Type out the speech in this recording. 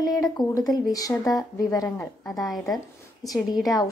കൂടുതൽ വിശദ വിവരങ്ങൾ, അതായത് ചെടിയുടെ